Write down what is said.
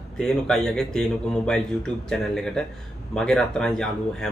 Thenuka අයියාගේ Thenuka mobile YouTube channel එකට මගේ රත්තරන් යාළුවෝ.